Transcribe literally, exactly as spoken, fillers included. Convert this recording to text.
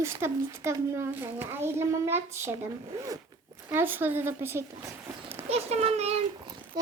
Już tabliczka mnożenia. A ile mam lat? Siedem. Ja już chodzę do pierwszej klasy. Jeszcze mamy.